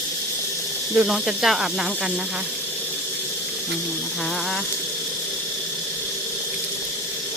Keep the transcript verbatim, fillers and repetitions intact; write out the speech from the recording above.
ดูน้องจันเจ้าอาบน้ำกันนะคะ นี่นะคะ